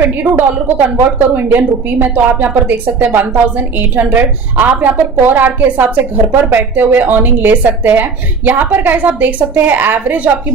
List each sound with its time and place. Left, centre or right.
0.2 s a woman's voice: right